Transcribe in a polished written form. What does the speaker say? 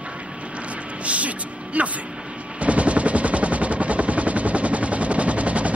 Shit! Nothing!